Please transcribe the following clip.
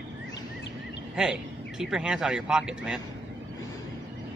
Hey, keep your hands out of your pockets, man.